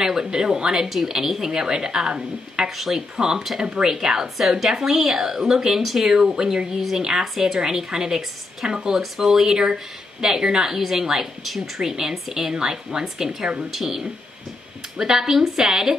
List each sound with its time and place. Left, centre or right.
0.2 s a woman's voice: right
2.7 s a woman's voice: centre
3.2 s speech: centre
3.9 s a woman's voice: centre
5.8 s a woman's voice: centre
6.0 s a woman's voice: centre
11.4 s a woman's voice: centre
11.8 s a woman's voice: centre